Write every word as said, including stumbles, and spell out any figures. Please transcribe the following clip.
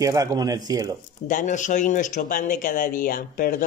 Tierra como en el cielo. Danos hoy nuestro pan de cada día. Perdona.